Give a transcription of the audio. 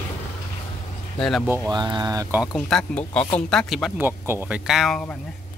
Đây là bộ có công tắc, bộ có công tắc thì bắt buộc cổ phải cao các bạn nhé.